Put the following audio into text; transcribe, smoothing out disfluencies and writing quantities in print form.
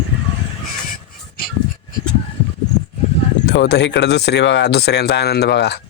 हो, तर इकडं दुसरी बघा, दुसऱ्यांचा आनंद बघा.